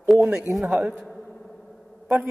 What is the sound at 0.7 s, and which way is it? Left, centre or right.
Speech, centre.